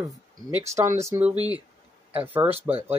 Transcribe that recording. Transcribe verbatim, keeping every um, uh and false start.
Mixed on this movie at first, but like.